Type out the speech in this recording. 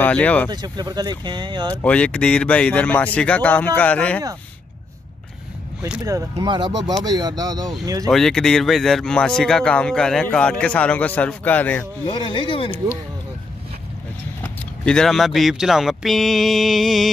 खा लिया हुआ। अच्छे फ्लेवर का लेके आए हैं यार। और ये कदीर भाई इधर मासी का काम कर रहे हैं। कोई नहीं बजा रहा। हमारा बाबा भाई आधा आधा हो। और ये कदीर भाई इधर मासी का काम कर रहे हैं, काट के सारों को सर्व कर रहे हैं। इधर मैं बीप चलाऊंगा पी।